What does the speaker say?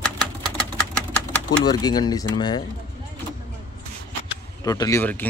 Full working condition में है, totally working.